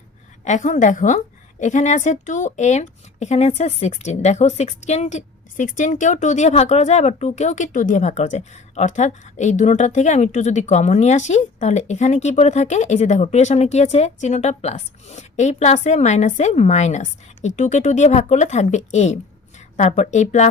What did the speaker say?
এখন দেখো, এখানে আছে 2a, এখানে আছে 16। দেখো, 16কেও টু দিয়ে ভাগ করা যায়, আবার টুকেও কি টু দিয়ে ভাগ করা যায়। অর্থাৎ এই দুটোটা থেকে আমি টু যদি কমন নিয়ে আসি, তাহলে এখানে কি পড়ে থাকে? এই যে দেখো, টু এর সামনে কি আছে? চিহ্নটা প্লাস। এই প্লাসে মাইনাসে মাইনাস। এই টুকে টু দিয়ে ভাগ করলে থাকবে এ। তারপর এই প্লাস।